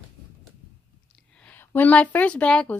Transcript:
When my first bag was